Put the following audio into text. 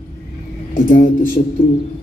Ajatashatru.